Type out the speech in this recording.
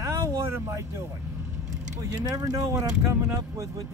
Now what am I doing? Well, you never know what I'm coming up with.